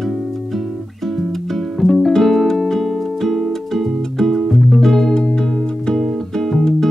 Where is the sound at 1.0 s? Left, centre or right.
Centre.